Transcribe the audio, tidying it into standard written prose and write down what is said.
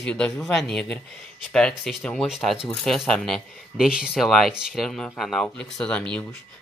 Da Viúva Negra. Espero que vocês tenham gostado. Se gostou, já sabe, né? Deixe seu like, se inscreva no meu canal, com seus amigos.